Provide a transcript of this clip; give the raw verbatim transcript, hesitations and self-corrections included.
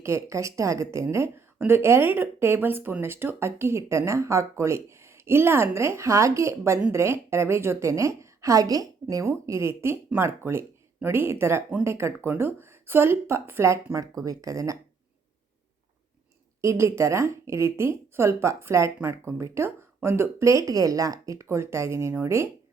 ಕಷ್ಟ ಆಗುತ್ತೆ ಅಂದರೆ ಒಂದು ಎರಡು ಟೇಬಲ್ ಸ್ಪೂನ್ನಷ್ಟು ಅಕ್ಕಿ ಹಿಟ್ಟನ್ನು ಹಾಕ್ಕೊಳ್ಳಿ. ಇಲ್ಲ ಅಂದರೆ ಹಾಗೆ ಬಂದರೆ ರವೆ ಜೊತೆನೇ ಹಾಗೆ ನೀವು ಈ ರೀತಿ ಮಾಡ್ಕೊಳ್ಳಿ. ನೋಡಿ, ಈ ಥರ ಉಂಡೆ ಕಟ್ಕೊಂಡು ಸ್ವಲ್ಪ ಫ್ಲ್ಯಾಟ್ ಮಾಡ್ಕೋಬೇಕು ಅದನ್ನು. ಇಡ್ಲಿ ಥರ ಈ ರೀತಿ ಸ್ವಲ್ಪ ಫ್ಲ್ಯಾಟ್ ಮಾಡ್ಕೊಂಬಿಟ್ಟು ಒಂದು ಪ್ಲೇಟ್ಗೆ ಎಲ್ಲ ಇಟ್ಕೊಳ್ತಾ ಇದ್ದೀನಿ ನೋಡಿ.